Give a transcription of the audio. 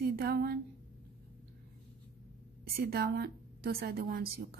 See that one? See that one? Those are the ones you